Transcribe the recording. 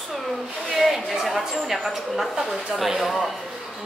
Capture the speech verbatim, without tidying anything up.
수술 후에 이제 제가 체온이 약간 조금 낮다고 했잖아요. 네.